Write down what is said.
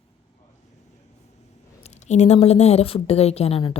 ഇനി നമ്മൾ നേരെ ഫുഡ് കഴിക്കാനാണ് കേട്ടോ.